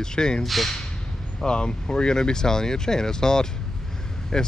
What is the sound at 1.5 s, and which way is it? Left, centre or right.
Speech, left.